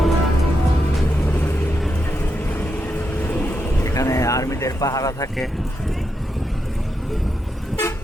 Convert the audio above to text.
এখানে আর্মিদের পাহারা থাকে।